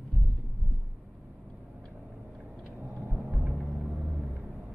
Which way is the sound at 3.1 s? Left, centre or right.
Right.